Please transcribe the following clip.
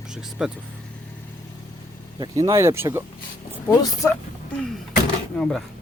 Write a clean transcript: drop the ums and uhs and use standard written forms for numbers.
Najlepszych speców. Jak nie najlepszego w Polsce. Dobra.